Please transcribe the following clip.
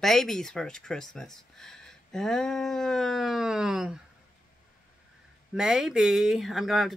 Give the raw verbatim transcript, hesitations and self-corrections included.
Baby's first Christmas. Oh. Maybe I'm going to have to